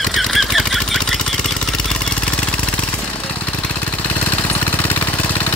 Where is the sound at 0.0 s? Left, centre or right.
Centre.